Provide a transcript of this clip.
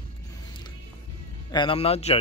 And I'm not judging.